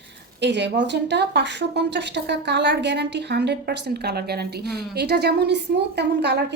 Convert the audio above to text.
এই যে বলচেনটা 550 টাকা, colour guarantee, 100% colour guarantee. এটা যেমন স্মুথ তেমন কালার।